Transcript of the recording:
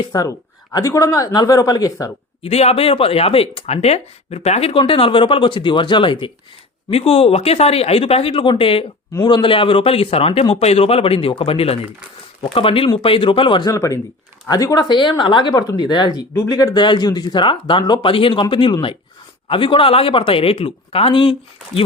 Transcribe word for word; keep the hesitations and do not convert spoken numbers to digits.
ఇస్తారు. అది కూడా న- నలభై రూపాయలకి ఇస్తారు. ఇది యాభై రూపాయలు. యాభై అంటే మీరు ప్యాకెట్ కొంటే నలభై రూపాయలకి వచ్చింది ఒరిజినల్ అయితే. మీకు ఒకేసారి ఐదు ప్యాకెట్లు కొంటే మూడు వందల యాభై రూపాయలకి ఇస్తారు. అంటే ముప్పై ఐదు రూపాయలు పడింది ఒక బండిల్ అనేది. ఒక్క బండిల్ ముప్పై ఐదు రూపాయలు ఒరిజినల్ పడింది. అది కూడా సేమ్ అలాగే పడుతుంది. దయాల్జీ, డూప్లికేట్ దయాల్జీ ఉంది చూసారా, దాంట్లో పదిహేను కంపెనీలు ఉన్నాయి. అవి కూడా అలాగే పడతాయి రేట్లు. కానీ ఈ